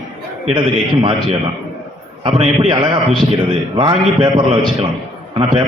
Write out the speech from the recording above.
இடது கைக்கு மாற்றிடலாம். அப்புறம் எப்படி அழகாக பூசிக்கிறது? வாங்கி பேப்பரில் வச்சுக்கலாம். ஆனால் பேப்பர்.